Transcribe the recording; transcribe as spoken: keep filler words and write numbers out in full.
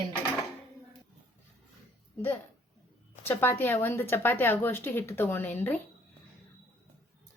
ಇದು ಚಪಾತಿ, ಒಂದು ಚಪಾತಿ ಆಗುವಷ್ಟು ಹಿಟ್ಟು ತೊಗೊಂಡೇನ್ರಿ.